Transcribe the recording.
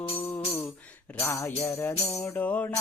ರಾಯರ ನೋಡೋಣ.